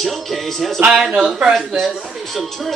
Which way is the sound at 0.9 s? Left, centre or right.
Centre.